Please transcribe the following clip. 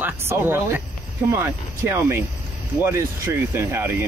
Oh, really? Come on, tell me, what is truth and how do you